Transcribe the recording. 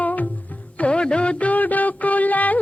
ఒడుదుడుకుల.